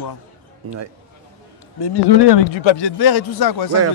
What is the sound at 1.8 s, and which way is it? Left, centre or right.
Speech, left.